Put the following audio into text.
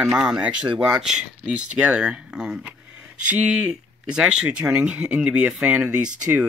My mom actually watch these together. She is actually turning into be a fan of these too.